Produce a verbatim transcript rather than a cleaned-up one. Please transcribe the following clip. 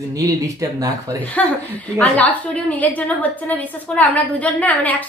নীল disturb না করে। আর লাভ স্টোরিও নীলের জন্য হচ্ছে না, বিশ্বাস করো আমরা দুজন না মানে।